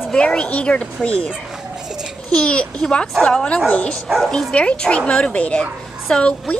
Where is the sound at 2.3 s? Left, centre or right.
Centre.